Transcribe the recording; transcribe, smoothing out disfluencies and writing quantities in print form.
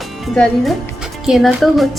জানি না, কেনা তো হচ্ছে।